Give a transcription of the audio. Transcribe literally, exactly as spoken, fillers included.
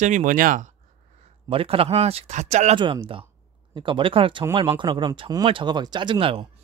점이 뭐냐? 머리카락 하나씩 다 잘라줘야 합니다. 그러니까 머리카락 정말 많거나 그러면 정말 작업하기 짜증나요.